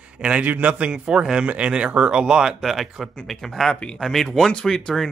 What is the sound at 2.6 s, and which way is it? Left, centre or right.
Speech, centre.